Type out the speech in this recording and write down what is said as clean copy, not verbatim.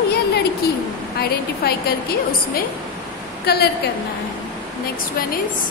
या लड़की हूँ, आइडेंटिफाई करके उसमें कलर करना है। Next one is.